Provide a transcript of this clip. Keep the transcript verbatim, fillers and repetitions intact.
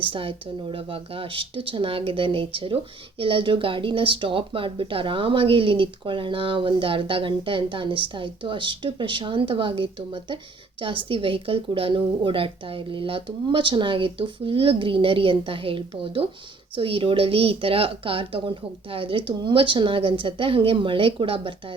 ಅನಿಸ್ತಾ ಇತ್ತು ನೋಡೋವಾಗ, ಅಷ್ಟು ಚೆನ್ನಾಗಿದೆ ನೇಚರು. ಎಲ್ಲಾದರೂ ಗಾಡಿನ ಸ್ಟಾಪ್ ಮಾಡಿಬಿಟ್ಟು ಆರಾಮಾಗಿ ಇಲ್ಲಿ ನಿಂತ್ಕೊಳ್ಳೋಣ ಒಂದು ಅರ್ಧ ಗಂಟೆ ಅಂತ ಅನ್ನಿಸ್ತಾ ಇತ್ತು. ಅಷ್ಟು ಪ್ರಶಾಂತವಾಗಿತ್ತು. ಮತ್ತು ಜಾಸ್ತಿ ವೆಹಿಕಲ್ ಕೂಡ ಓಡಾಡ್ತಾ ಇರಲಿಲ್ಲ. ತುಂಬ ಚೆನ್ನಾಗಿತ್ತು, ಫುಲ್ ಗ್ರೀನರಿ ಅಂತ ಹೇಳ್ಬೋದು. ಸೊ ಈ ರೋಡಲ್ಲಿ ಈ ಥರ ಕಾರ್ ತೊಗೊಂಡು ಹೋಗ್ತಾ ಇದ್ದರೆ ತುಂಬ ಚೆನ್ನಾಗಿ ಅನಿಸುತ್ತೆ. ಹಾಗೆ ಮಳೆ ಕೂಡ ಬರ್ತಾ.